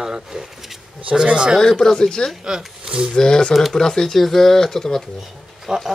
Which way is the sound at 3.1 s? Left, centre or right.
Left.